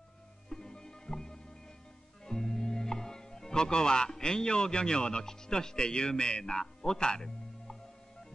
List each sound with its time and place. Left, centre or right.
0.5 s music: centre
5.2 s speech: centre